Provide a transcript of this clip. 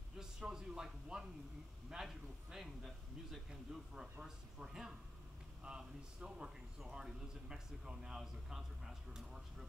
Just shows you like one magical thing that music can do for a person, for him. And he's still working so hard. He lives in Mexico now as a concertmaster of an orchestra.